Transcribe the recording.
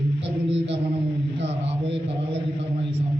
ఇంతకుముందు గిట్ట మనం ఇంకా రాబోయే తరాల గిట్ట మన ఈ.